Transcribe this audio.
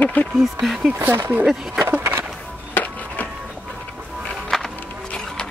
Put these back exactly where they go.